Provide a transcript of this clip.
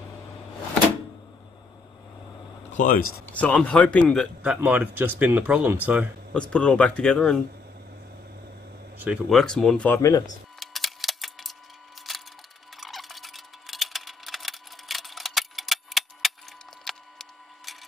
Closed. So I'm hoping that that might have just been the problem. So let's put it all back together and see if it works more than 5 minutes.